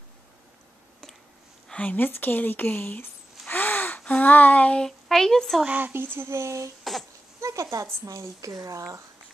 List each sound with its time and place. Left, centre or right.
1.7 s speech: left
2.0 s speech: left
3.4 s gasp: left
4.2 s child singing: left
4.8 s speech: centre
5.7 s speech: right
5.9 s speech: right
6.8 s a sound: centre
7.3 s a sound: right
7.7 s speech: right